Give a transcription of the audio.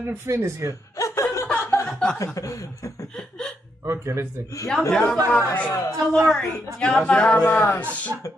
Didn't finish yet. Okay, let's take it. Yamas. Delori. Yamas.